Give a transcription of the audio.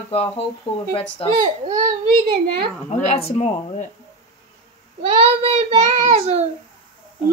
I've got a whole pool of red stuff. Look, read it now. I'm gonna add some more. Look.